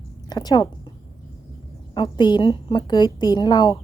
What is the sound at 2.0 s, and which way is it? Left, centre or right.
A woman's voice, centre.